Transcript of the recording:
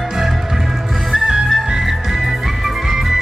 (no speech)